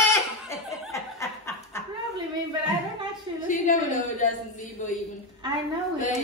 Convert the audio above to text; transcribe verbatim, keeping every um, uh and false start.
Probably me, but I don't actually listen to She never know Justin Bieber even. I know him.